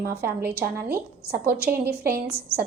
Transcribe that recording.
మా ఫ్యామిలీ ఛానల్ని సపోర్ట్ చేయండి ఫ్రెండ్స్.